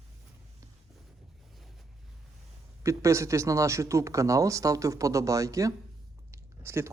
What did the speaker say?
Підписуйтесь на наш YouTube канал, ставте вподобайки.